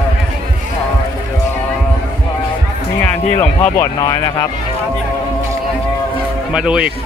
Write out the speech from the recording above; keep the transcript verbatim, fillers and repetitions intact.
นี่งานที่หลวงพ่อบวชน้อยนะครับ มาดูอีก